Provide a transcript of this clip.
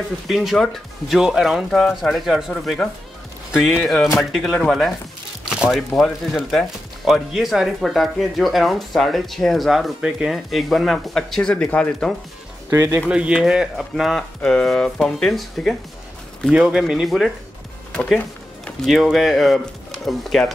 15 shot जो around था 450 रुपये का। तो ये मल्टी कलर वाला है और ये बहुत अच्छे चलता है। और ये सारे पटाखे जो अराउंड 6,500 रुपये के हैं, एक बार मैं आपको अच्छे से दिखा देता हूँ। तो ये देख लो, ये है अपना फाउंटेन्स, ठीक है। ये हो गए mini bullet, okay. ये हो गए क्या